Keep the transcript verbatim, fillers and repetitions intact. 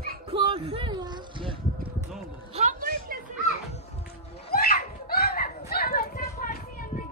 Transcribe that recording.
Korkuyorum. Ne? Ne oldu? Havlu.